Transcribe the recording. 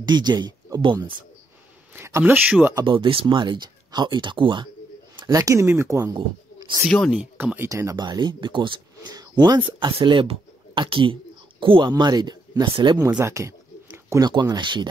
DJ Bombs. I'm not sure about this marriage how itakuwa, lakini mimi kwangu sioni kama itaenda mbali because once a celeb akikuwa married na celeb mwenzake kuna kuanga na shida.